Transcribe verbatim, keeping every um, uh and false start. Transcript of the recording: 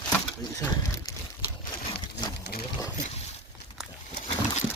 Isa.